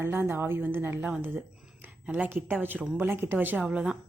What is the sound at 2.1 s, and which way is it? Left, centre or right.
Speech, right.